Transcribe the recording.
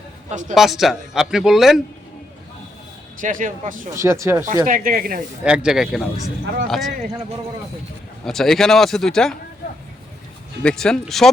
পাঁচটা। আপনি বললেন 86,500। 86। পাঁচটা এক জায়গায় কিনা হয়েছে। এক জায়গায় কেনা হয়েছে। আরো আছে। আচ্ছা। এখানে বড় বড় আছে। আচ্ছা, এখানেও আছে দুইটা, দেখছেন সব।